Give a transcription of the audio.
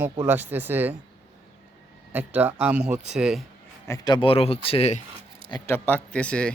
মুকুল আসতেছে, একটা আম হচ্ছে, একটা বড় হচ্ছে, একটা পাকতেছে।